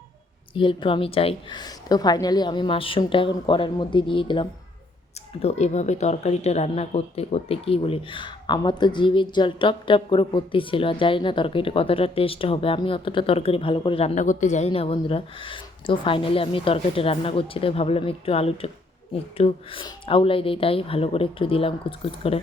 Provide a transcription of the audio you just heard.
Help আমি চাই। তো ফাইনালি আমি মাশরুমটা এখন কড়ার মধ্যে দিয়ে দিলাম। তো এভাবে তরকারিটা রান্না করতে করতে কী বলি, আমার তো জিভের জল টপ টপ করে পড়তেছিল। আর জানি না তরকারিটা কতটা টেস্ট হবে, আমি অতটা তরকারি ভালো করে রান্না করতে জানি না বন্ধুরা। তো ফাইনালি আমি তরকারিটা রান্না করছি, তো ভাবলাম একটু আলুটা একটু আউলাই দিই, তাই ভালো করে একটু দিলাম কুচকুচ করে।